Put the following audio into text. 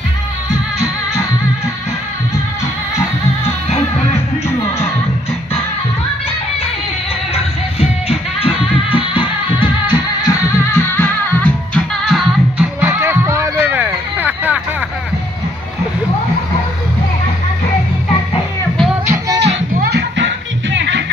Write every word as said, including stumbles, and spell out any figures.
Moleque é foda, hein, velho?